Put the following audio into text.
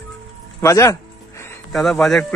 বাজার দাদা বাজার।